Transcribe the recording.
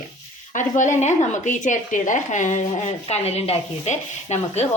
അതുപോലെ തന്നെ നമുക്ക് ഈ ചിരട്ടയുടെ കനലുണ്ടാക്കിയിട്ട് നമുക്ക്.